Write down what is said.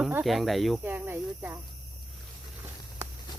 แกงได้อยู่ แกงได้อยู่จ้ะ